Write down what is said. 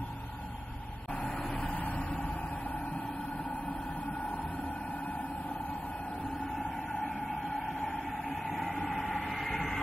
(no speech)